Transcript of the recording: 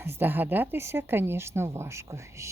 Здогадатися, звісно, важко.